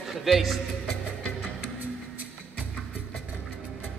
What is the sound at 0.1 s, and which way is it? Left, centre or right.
Speech, centre.